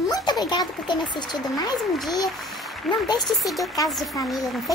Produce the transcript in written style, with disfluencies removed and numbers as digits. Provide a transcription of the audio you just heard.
Muito obrigado por ter me assistido mais um dia. Não deixe de seguir o Casos de Família no